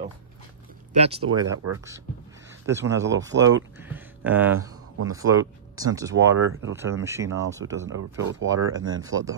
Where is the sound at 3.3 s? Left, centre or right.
Right.